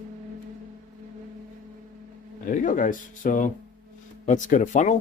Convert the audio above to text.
There you go, guys. So let's get a funnel.